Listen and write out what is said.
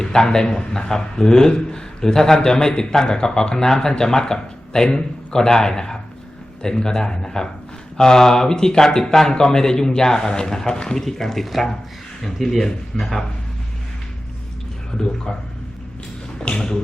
ติดตั้งได้หมดนะครับ หรือถ้าท่านจะไม่ติดตั้งกับกระเป๋ากันน้ำท่านจะมัดกับเต็นท์ก็ได้นะครับ เต็นท์ก็ได้นะครับ วิธีการติดตั้งก็ไม่ได้ยุ่งยากอะไรนะครับ วิธีการติดตั้งอย่างที่เรียนนะครับ เดี๋ยวเราดูก่อน เรามาดู